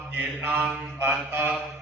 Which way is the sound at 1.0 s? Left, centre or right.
Right.